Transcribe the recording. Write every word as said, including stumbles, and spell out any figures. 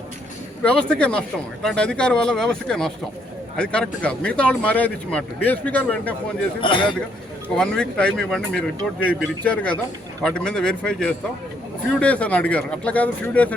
వ్యవస్థకే నష్టం. ఇట్లాంటి అధికారి వల్ల వ్యవస్థకే నష్టం. అది కరెక్ట్ కాదు. మిగతా వాళ్ళు మర్యాద ఇచ్చి మాట. డిఎస్పీ గారు వెంటనే ఫోన్ చేసి మర్యాదగా ఒక one week time ఇవ్వండి, మీరు రిపోర్ట్ చేయి, మీరు ఇచ్చారు కదా, వాటి మీద వెరిఫై చేస్తాం, ఫ్యూ డేస్ అని అడిగారు. అట్లా కాదు, ఫ్యూ డేస్.